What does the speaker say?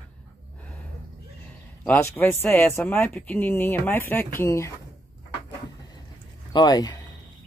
Eu acho que vai ser essa, mais pequenininha, mais fraquinha. Olha.